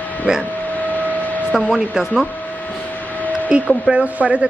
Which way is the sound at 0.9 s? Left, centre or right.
Left.